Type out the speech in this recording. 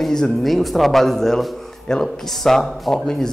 Organiza nem os trabalhos dela, ela, quiçá, organiza.